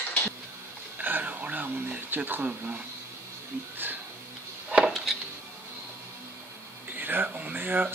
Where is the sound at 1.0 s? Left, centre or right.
Right.